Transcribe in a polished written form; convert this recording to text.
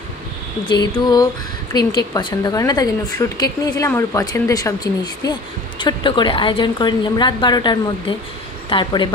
যেহেতু ও cream cake পছন্দ করে না, তাই জন্য ফ্রুট কেক নিয়েছিলাম। ওর পছন্দের সব জিনিস দিয়ে ছোট্ট করে আয়োজন করে নিলাম রাত 12টার মধ্যে। তারপরে।